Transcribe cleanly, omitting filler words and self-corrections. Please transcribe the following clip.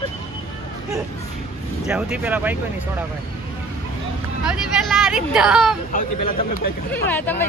જે સૌથી પહેલા બાઈક ની સોડા ભાઈ. સૌથી પહેલા રિધમ. સૌથી પહેલા તમે બાઈક. તમે.